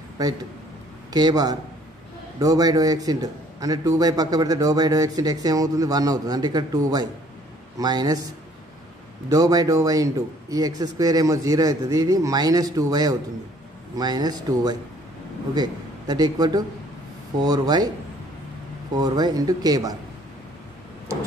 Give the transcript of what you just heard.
Right, k bar do by do x into అంటే two y పక్క పెడితే do by do x into x ఏమవుతుంది? One అవుతుంది. అంటే ఇక్కడ two y minus do by do y into ఈ X square ఏమో జీరో అవుతుంది, ఇది minus two y అవుతుంది, minus two y. Okay, that equal to 4y into k bar.